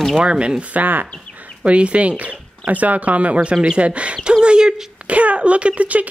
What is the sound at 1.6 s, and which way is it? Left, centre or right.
Speech, right.